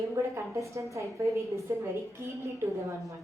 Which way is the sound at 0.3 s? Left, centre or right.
Right.